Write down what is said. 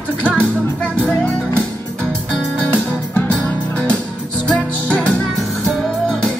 To climb some fences, scratching and crawling.